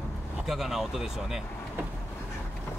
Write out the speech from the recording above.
いかがな音でしょうね。